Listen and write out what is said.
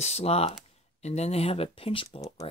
Slot, and then they have a pinch bolt right.